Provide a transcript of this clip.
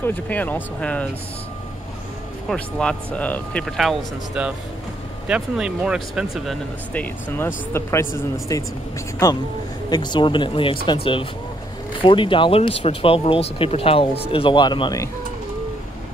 Japan also has, of course, lots of paper towels and stuff. Definitely more expensive than in the States, unless the prices in the States have become exorbitantly expensive. $40 for 12 rolls of paper towels is a lot of money.